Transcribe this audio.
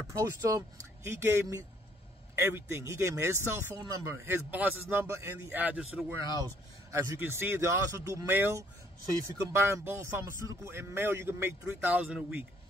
Approached him. He gave me everything. He gave me his cell phone number, his boss's number, and the address to the warehouse. As you can see, they also do mail. So if you combine both pharmaceutical and mail, you can make $3,000 a week.